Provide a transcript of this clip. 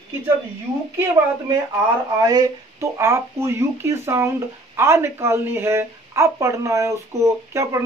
कि जब यू के बाद में आर आए तो आपको यू की साउंड आ निकालनी है, आ पढ़ना है उसको। क्या पढ़ना?